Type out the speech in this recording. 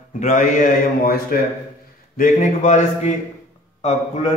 Dry है या moist है। देखने के बाद इसकी ऑकुलर।